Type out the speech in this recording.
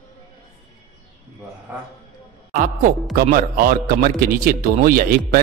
वाह। आपको कमर और कमर के नीचे दोनों या एक पैर।